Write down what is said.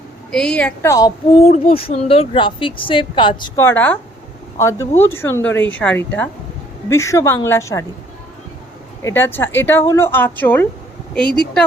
এই একটা অপূর্ব সুন্দর গ্রাফিক্সের কাজ করা অদ্ভুত সুন্দর এই শাড়িটা, বিশ্ব বাংলা শাড়ি। এটা হলো আঁচল, এই দিকটা।